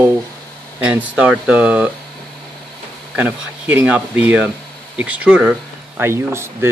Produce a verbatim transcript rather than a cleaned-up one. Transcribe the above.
And start uh, kind of heating up the uh, extruder, I use this.